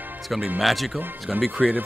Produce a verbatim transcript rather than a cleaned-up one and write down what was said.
It's gonna be magical. It's gonna be creative.